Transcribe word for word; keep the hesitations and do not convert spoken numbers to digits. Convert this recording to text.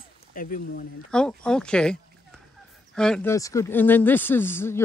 Every morning. Oh, okay. Uh, that's good. And then this is your